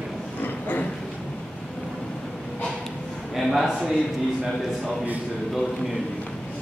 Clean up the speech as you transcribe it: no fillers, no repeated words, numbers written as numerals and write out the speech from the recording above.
And lastly, these methods help you to build a community.